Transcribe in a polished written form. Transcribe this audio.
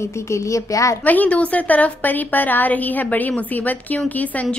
नीति के लिए प्यार। वहीं दूसरी तरफ परी पर आ रही है बड़ी मुसीबत, क्योंकि संजू।